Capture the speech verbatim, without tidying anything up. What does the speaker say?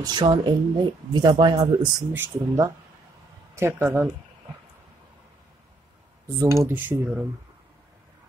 Şu an elimde vida bayağı bir ısınmış durumda. Tekrardan zoom'u düşürüyorum.